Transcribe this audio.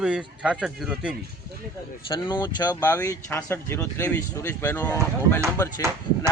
66023. 9662266023 સુરેશભાઈનો mobile number છે અને.